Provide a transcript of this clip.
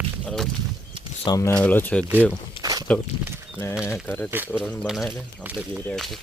બરાબર, સામે આવેલો છે દેવ, બરાબર. ને ઘરેથી તોરણ બનાવીને આપણે જઈ રહ્યા છે.